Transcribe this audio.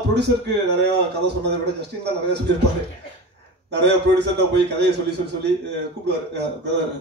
ப்ரொடியூசருக்கு நிறையா கதை சொன்னதை விட ஜஸ்டின் தான் நிறையா சொல்லியிருப்பாரு. நிறையா ப்ரொடியூசர்கிட்ட போய் கதையை சொல்லி சொல்லி சொல்லி கூப்பிடுவார், பிரதர்.